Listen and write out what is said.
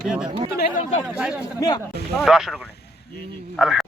দোয়া শুরু করি।